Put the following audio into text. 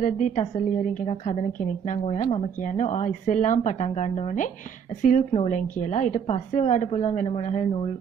Tassel ඉයරින් එකක් හදන කෙනෙක් නම් ඔයා, මම කියන්නේ ඔයා ඉස්සෙල්ලාම පටන් ගන්න ඕනේ සිල්ක් නූලෙන් කියලා. ඊට පස්සේ ඔයාට පුළුවන් වෙන මොන හරි නූල්.